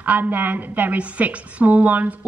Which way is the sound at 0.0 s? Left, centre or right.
Right.